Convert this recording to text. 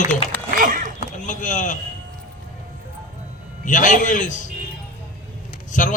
होतो. पण मग याही वेळेस सर्व.